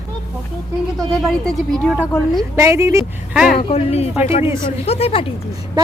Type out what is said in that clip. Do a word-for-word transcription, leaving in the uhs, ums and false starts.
তুই তোদের বাড়িতে যে ভিডিওটা করলি? না, এদিক দিক, হ্যাঁ। করলি, পাঠিয়ে দিয়েছি। কোথায় পাঠিয়েছিস?